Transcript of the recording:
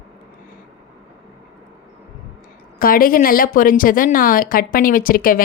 கடுகு நல்லா பொரிஞ்சதும் நான் கட் பண்ணி வச்சுருக்க.